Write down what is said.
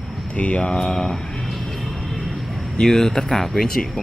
Thì như tất cả quý anh chị cũng